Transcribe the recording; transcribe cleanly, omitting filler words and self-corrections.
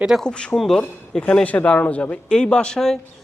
এটা খুব সুন্দর, এখানে এসে দাঁড়ানো যাবে। এই বাসায়।